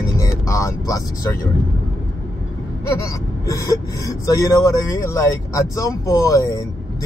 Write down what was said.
it on plastic surgery. So you know what I mean? Like, at some point,